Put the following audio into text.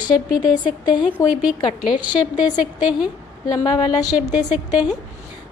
Shape भी दे सकते हैं, कोई भी कटलेट शेप दे सकते हैं, लंबा वाला शेप दे सकते हैं।